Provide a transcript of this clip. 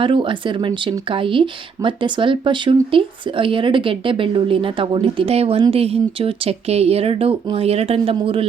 6 ಹಸಿರು ಮೆಣಸಿನ್ಕಾಯಿ ಮತ್ತು ಸ್ವಲ್ಪ ಶುಂಠಿ, 2 ಗೆಡ್ಡೆ ಬೆಳ್ಳುಳ್ಳಿನ ತಗೊಂಡಿದ್ದೀನಿ. 1 ಇಂಚು ಚಕ್ಕೆ, 2ರಿಂದ 3.